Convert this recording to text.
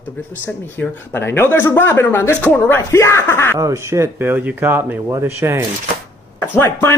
The Riddler sent me here, but I know there's a Robin around this corner right here. Oh shit, Bill, you caught me. What a shame. That's right, find